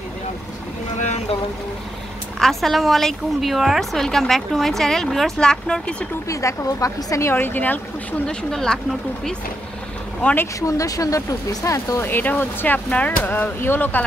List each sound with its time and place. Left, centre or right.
2.3 s a woman's voice: centre
6.2 s speech: left
7.2 s speech: left
8.3 s speech: centre
10.8 s speech: left
12.0 s speech: left